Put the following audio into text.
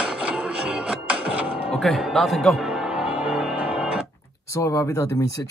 Ok, đã thành công. Rồi và bây giờ thì mình sẽ.